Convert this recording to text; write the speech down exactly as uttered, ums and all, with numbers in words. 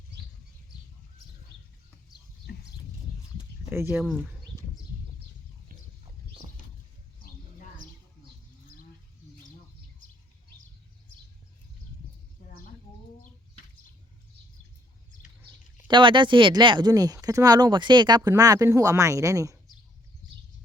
เออเยี่ยม เจ้าว่าเจ้าสิเฮ็ดแล้วอยู่นี่เขาจะมาเอาลงปักเซ่กลับขึ้นมาเป็นหัวใหม่ได้นี่